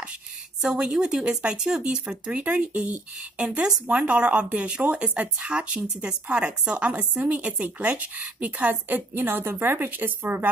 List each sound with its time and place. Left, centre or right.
0.6 s a woman's voice: centre; by 10.5 s right